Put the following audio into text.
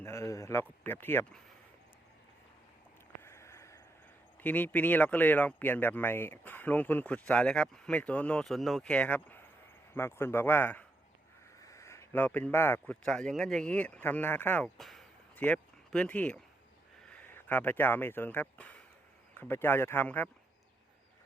เราก็เปรียบเทียบ ทีนี้ปีนี้เราก็เลยลองเปลี่ยนแบบใหม่ ลงทุนขุดสระเลยครับ ไม่สน no สน no care ครับ บางคนบอกว่า เราเป็นบ้าขุดสระอย่างนั้นอย่างนี้ทำนาข้าวเสียพื้นที่ ข้าพเจ้าไม่สนครับ ข้าพเจ้าจะทำครับ